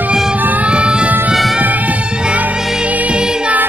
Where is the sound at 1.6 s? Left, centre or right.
Right.